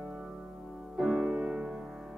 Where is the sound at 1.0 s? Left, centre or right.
Centre.